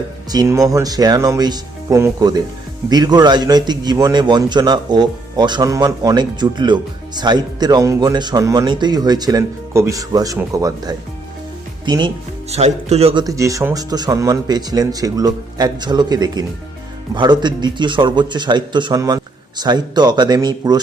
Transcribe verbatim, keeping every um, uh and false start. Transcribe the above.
চিন্মোহন সেহানবীশ প্রমুখদের। দীর্ঘ রাজনৈতিক জীবনে বঞ্চনা ও অসম্মান অনেক জুটলেও সাহিত্যের অঙ্গনে সম্মানিতই হয়েছিলেন কবি সুভাষ মুখোপাধ্যায়। তিনি সাহিত্য জগতে যে সমস্ত সম্মান পেয়েছিলেন, সেগুলো এক ঝলকে দেখে নিই। ভারতের দ্বিতীয় সর্বোচ্চ সাহিত্য সম্মান সাহিত্য অকাদেমি পুরস্কার।